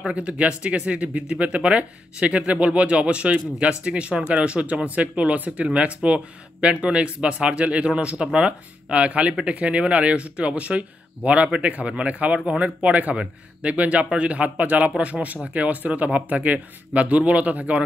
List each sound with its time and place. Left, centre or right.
0.0 s speech: right